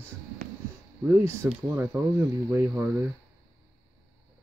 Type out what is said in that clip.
Really simple, and I thought it was going to be way harder.